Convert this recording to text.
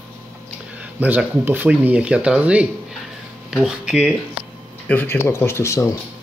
Mas a culpa foi minha que atrasei, porque eu fiquei com a construção.